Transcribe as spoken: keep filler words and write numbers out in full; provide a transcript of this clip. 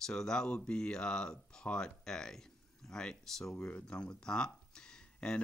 So that will be uh, part A. All right, so we're done with that. And